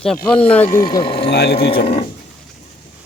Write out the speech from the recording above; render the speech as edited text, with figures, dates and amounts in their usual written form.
চাপন নয় দুই চাপন। নাহলে দুই চাপন।